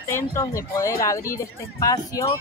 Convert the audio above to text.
Contentos de poder abrir este espacio.